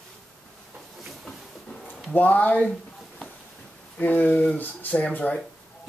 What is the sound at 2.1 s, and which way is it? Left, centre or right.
Speech, left.